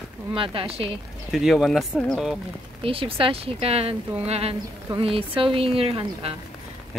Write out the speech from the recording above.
엄마 다시 드디어 만났어요. 24시간 동안 동이 sewing을 한다.